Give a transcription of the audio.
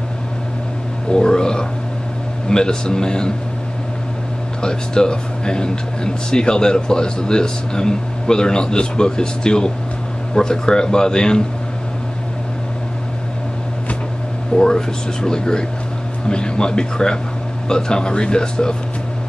or medicine man type stuff, and see how that applies to this, and whether or not this book is still worth a crap by then, or if it's just really great. I mean, it might be crap by the time I read that stuff.